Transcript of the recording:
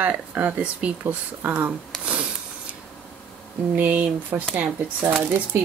This people's name for stamp. It's this people.